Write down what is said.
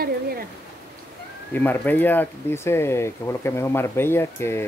Y Marbella dice, que fue lo que me dijo Marbella, que